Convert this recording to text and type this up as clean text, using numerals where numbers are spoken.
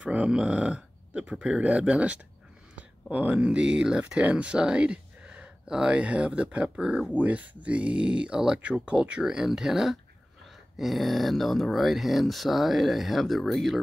From the Prepared Adventist. On the left-hand side, I have the pepper with the electroculture antenna, and on the right-hand side, I have the regular